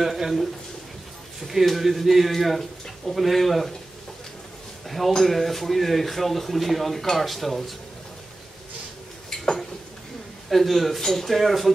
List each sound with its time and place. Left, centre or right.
0.0 s speech: centre
1.5 s speech: centre
4.8 s speech: centre
10.5 s speech: centre